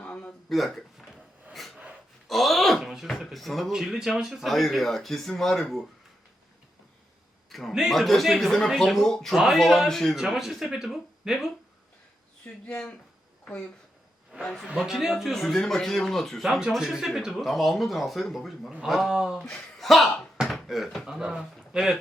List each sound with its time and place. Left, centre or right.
0.0 s a sound: centre
0.5 s speech: centre
1.5 s snort: centre
2.2 s speech: centre
7.5 s speech: centre
12.6 s speech: centre
14.4 s speech: centre
19.4 s speech: centre
19.8 s a sound: centre
20.5 s speech: centre